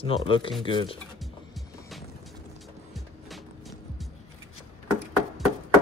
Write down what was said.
Not looking good.